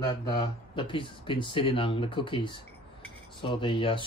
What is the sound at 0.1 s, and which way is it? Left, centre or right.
Speech, centre.